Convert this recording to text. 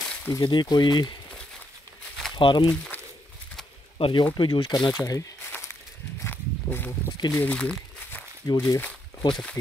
यदि कोई फार्म और रिजॉर्ट में यूज करना चाहे तो उसके लिए भी ये यूज हो सकती।